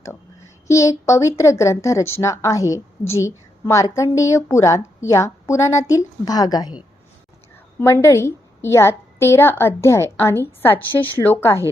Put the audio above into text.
ही एक पवित्र ग्रंथरचना आहे जी मार्कंडेय पुराण या पुराणातील भाग आहे. मंडळी, यात 13 अध्याय आणि 700 श्लोक आहेत.